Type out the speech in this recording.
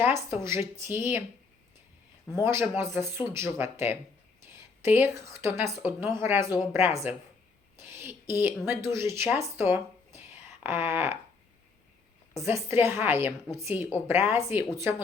Часто в житті можемо засуджувати тих, хто нас одного разу образив. І ми дуже часто застрягаємо у цій образі, у цьому.